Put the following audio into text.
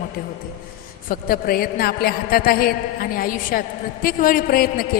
मोठे होते. फक्त प्रयत्न आपल्या हातात आहेत आणि आयुष्यात प्रत्येक वेळी प्रयत्न केले.